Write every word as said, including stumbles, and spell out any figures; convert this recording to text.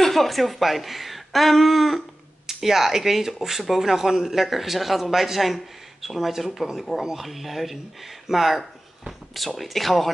Wacht, heel veel pijn. Um, ja, ik weet niet of ze boven nou gewoon lekker gezellig aan het ontbijten zijn. Zonder mij te roepen, want ik hoor allemaal geluiden. Maar dat zal niet. Ik ga wel gewoon.